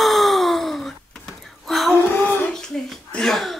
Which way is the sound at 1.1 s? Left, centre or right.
Centre.